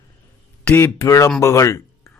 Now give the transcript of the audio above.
தீப்பிழம்புகள்.